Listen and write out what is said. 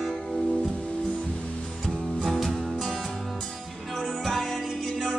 Notoriety, get no.